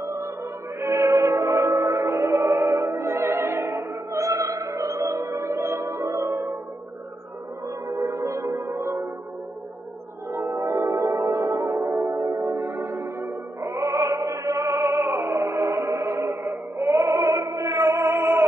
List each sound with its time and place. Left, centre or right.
0.0 s music: right
2.2 s opera: right
7.6 s music: right
10.3 s gong: right
12.5 s music: right